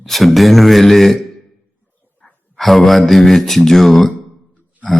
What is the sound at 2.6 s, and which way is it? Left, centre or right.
Speech, centre.